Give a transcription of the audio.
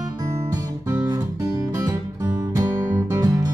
(no speech)